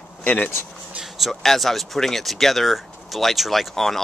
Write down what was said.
in it. So as I was putting it together, the lights were like on,